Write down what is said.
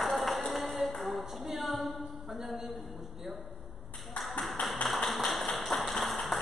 그다음에 지미연 관장님 모실게요.